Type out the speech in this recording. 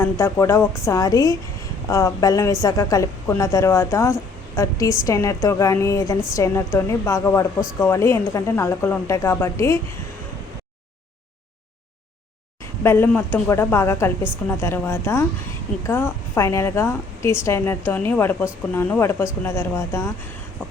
అంతా కూడా ఒకసారి బెల్లం వేసాక కలుపుకున్న తర్వాత టీ స్ట్రైనర్తో కానీ ఏదైనా స్ట్రైనర్తో బాగా వడపోసుకోవాలి, ఎందుకంటే నలకలు ఉంటాయి కాబట్టి. బెల్లం మొత్తం కూడా బాగా కలిపేసుకున్న తర్వాత ఇంకా ఫైనల్గా టీ స్ట్రైనర్తో వడపోసుకున్నాను. వడపోసుకున్న తర్వాత.